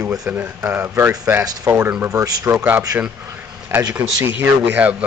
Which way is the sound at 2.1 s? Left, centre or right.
Right.